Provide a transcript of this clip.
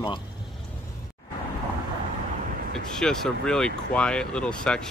It's just a really quiet little section.